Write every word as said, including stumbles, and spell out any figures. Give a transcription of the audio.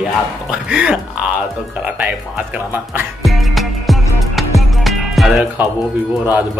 यार तो आज तो करा टाइम पास कराना। अरे खाबो पीबो रात।